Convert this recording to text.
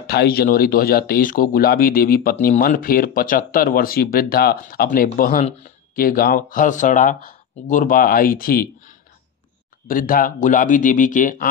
28 जनवरी 2023 को गुलाबी देवी पत्नी मनफेर 75 वर्षीय वृद्धा अपने बहन के गांव हरसड़ा गुरबा आई थी। वृद्धा गुलाबी देवी के।